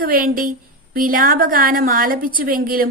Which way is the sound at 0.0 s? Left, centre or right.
Right.